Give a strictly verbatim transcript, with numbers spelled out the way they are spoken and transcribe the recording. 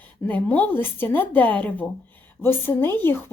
немов листяне дерево. Восени їх.